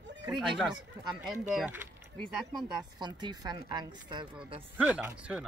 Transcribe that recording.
Kriege ich noch am Ende, ja. Wie sagt man das, von tiefen Angst? Also das Höhenangst, Höhenangst.